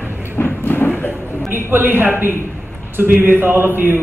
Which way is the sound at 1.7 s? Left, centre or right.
Right.